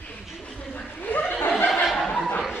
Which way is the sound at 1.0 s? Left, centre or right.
Left.